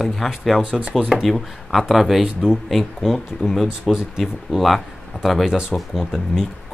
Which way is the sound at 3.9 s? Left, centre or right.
Centre.